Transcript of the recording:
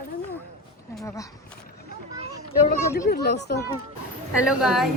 हे बघा. एवढं कधी फिरलो असतो आपण? हॅलो गाय.